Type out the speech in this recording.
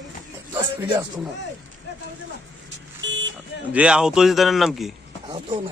এত স্পিডে আসতো না। যে আহত হয়েছে তার নাম কি? আহত।